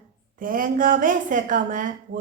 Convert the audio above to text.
தேங்காவே சேர்க்காம.